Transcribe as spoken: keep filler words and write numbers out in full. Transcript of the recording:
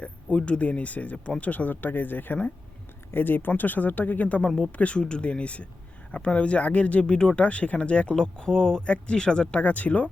Withdraw দিয়ে নিয়েছে, যে পঞ্চাশ হাজার টাকা, এই যে এখানে এই যে পঞ্চাশ হাজার টাকা কিন্তু আমার মুভক্যাশ উইথড্র দিয়ে নিয়েছে। আপনারা ওই যে আগের যে ভিডিওটা, সেখানে যে এক লক্ষ একত্রিশ হাজার টাকা ছিল।